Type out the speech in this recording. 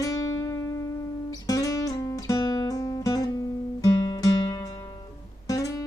(no speech)